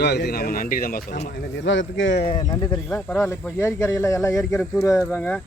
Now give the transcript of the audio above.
நிர்வாகத்துக்கு நம்ம நன்றி தான் சொல்லணும். ஆமாம், இந்த நிர்வாகத்துக்கு நன்றி தெரிவிக்கலாம். பரவாயில்ல, இப்போ ஏரிக்கரையில் எல்லா ஏரிக்கரையும் தூர் வாடுறாங்க.